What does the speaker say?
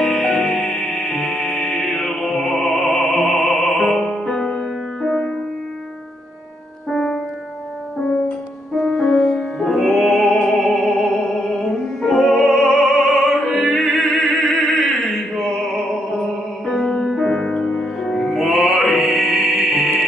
О, Мария, Мария.